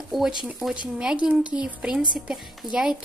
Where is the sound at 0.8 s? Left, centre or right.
Centre.